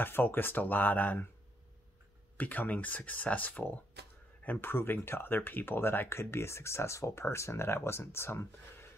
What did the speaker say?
I focused a lot on becoming successful and proving to other people that I could be a successful person, that I wasn't some